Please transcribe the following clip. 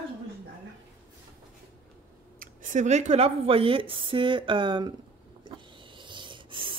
Original. C'est vrai que là, vous voyez, c'est